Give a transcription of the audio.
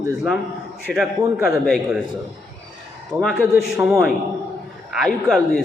দিয়েছিলাম, সেটা কোন কাজে ব্যয় করেছ? তোমাকে যে সময় আয়ুকাল।